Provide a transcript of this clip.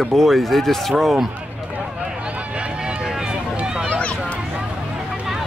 The boys, they just throw them.